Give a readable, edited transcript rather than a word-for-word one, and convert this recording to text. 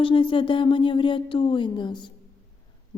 Переможниця демонів, рятуй нас.